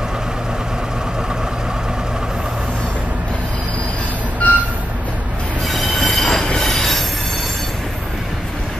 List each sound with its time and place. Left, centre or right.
4.4 s vehicle: left
5.7 s train wheels squealing: centre